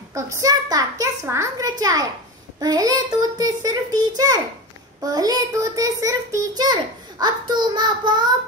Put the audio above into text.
कक्षा का क्या स्वांग रचाया। पहले तो थे सिर्फ टीचर, पहले तो थे सिर्फ टीचर, अब तो माँ बाप।